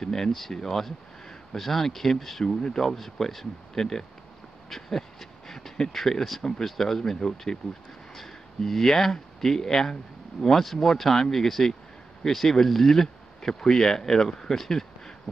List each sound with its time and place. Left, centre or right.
0.0 s speech: centre
2.4 s speech: centre
2.8 s speech: centre
4.6 s a sound: centre
5.8 s speech: centre